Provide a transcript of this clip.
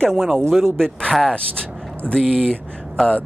I went a little bit past the